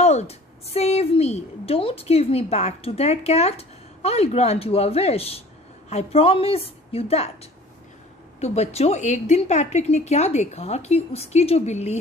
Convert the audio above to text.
Yelled, "Save me! Don't give me back to that cat. I'll grant you a wish. I promise you that." तो बच्चों, एक दिन Patrick ने क्या देखा कि उसकी जो बिल्ली